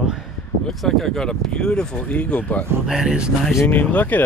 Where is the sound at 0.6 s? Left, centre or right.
Centre.